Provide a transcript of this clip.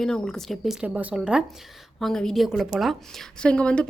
நான் உங்களுக்கு step by ஸ்டெப்பாக சொல்கிறேன். வாங்க வீடியோக்குள்ளே போகலாம். ஸோ இங்கே வந்து